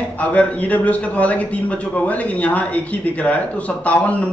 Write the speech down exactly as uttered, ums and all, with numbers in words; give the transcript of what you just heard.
अगर E W S का तो हालांकि तीन बच्चों का हुआ है, लेकिन यहाँ एक ही दिख रहा है, तो सत्तावन।